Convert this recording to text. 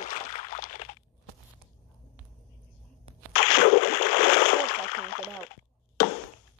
Of course I can't get out.